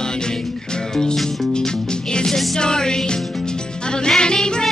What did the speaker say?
In curls. It's a story of a man named